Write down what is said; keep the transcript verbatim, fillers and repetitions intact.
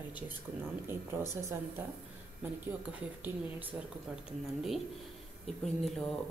Fry చేసుకుందాం. ఈ process అంతా మనకి ఒక ఫిఫ్టీన్ మినిట్స్ వరకు పడుతుందండి. ఇప్పుడు ఇందులో.